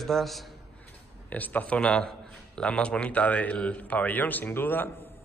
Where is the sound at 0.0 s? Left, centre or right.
Centre.